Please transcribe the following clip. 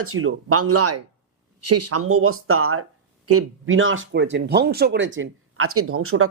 ছিল বাংলায়, সেই সাম্যাবস্থাকে বিনাশ করেছেন, ধ্বংস করেছেন। আজকে ধ্বংসটা।